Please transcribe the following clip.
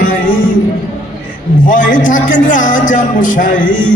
ভয়ে থাকেন রাজা মশাই।